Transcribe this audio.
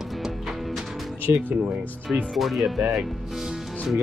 Chicken wings, $3.40 a bag. So we